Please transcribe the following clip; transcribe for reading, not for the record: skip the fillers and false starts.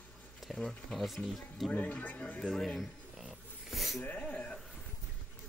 Tamara Hosni Dima Bilan. Yeah.